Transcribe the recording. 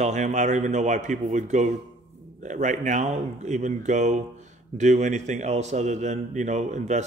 Him. I don't even know why people would go right now, even go do anything else other than, you know, invest.